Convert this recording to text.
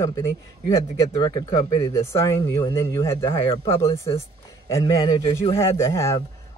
Company. You had to get the record company to sign you, and then you had to hire a publicist and managers. You had to have